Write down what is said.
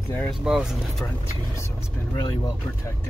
There as well as in the front too, so it's been really well protected.